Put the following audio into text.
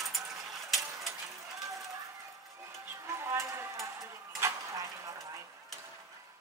Spurweise kannst du den nächsten Teilnehmer bleiben.